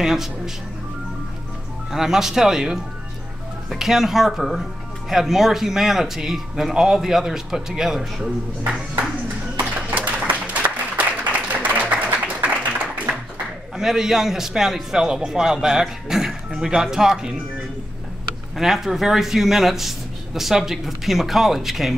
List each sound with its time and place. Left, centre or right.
0.0 s a man's voice: centre
1.9 s a man's voice: centre
9.8 s applause: right
12.4 s a sound: right
13.7 s a man's voice: centre
18.6 s speech: centre